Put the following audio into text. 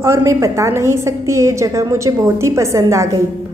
और मैं बता नहीं सकती, ये जगह मुझे बहुत ही पसंद आ गई।